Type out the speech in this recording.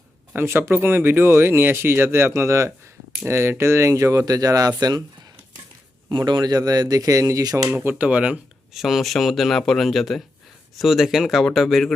আমি সব রকমের ভিডিওই নিয়ে আসি যাতে আপনারা টেলারিং জগতে যারা আছেন মোটামুটি যাতে দেখে নিজে সমাধান করতে পারেন, সমস্যার মধ্যে না পড়েন যাতে। সো দেখেন কাপড়টা বের করে।